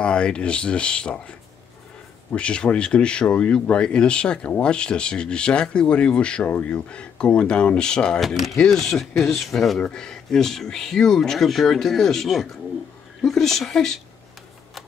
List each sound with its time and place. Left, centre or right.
0.0 s speech: centre
2.3 s speech: centre
8.2 s speech: centre